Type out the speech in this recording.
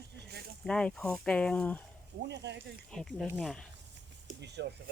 ได้พอแกง เห็ดเลยเนี่ย